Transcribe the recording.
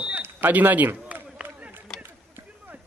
1-1.